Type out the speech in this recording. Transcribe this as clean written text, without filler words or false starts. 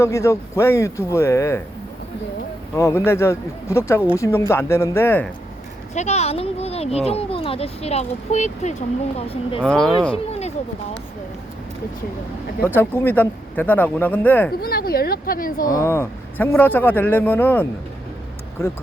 저기 저 고양이 유튜브에. 그래요? 근데 저 구독자가 50명도 안 되는데. 제가 아는 분은 이종분 아저씨라고 포이클 전문가신데 서울 신문에서도 나왔어요. 며칠 전에. 너 참 꿈이 대단하구나. 근데 그분하고 연락하면서 생물학자가 되려면은 그래.